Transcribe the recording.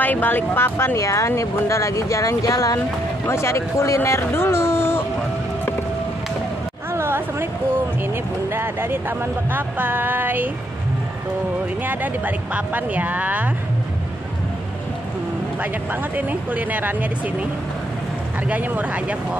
Balikpapan ya. Nih Bunda lagi jalan-jalan, mau cari kuliner dulu. Halo, assalamualaikum. Ini Bunda ada di Taman Bekapai. Tuh, ini ada di Balikpapan ya. Banyak banget ini kulinerannya di sini. Harganya murah aja kok.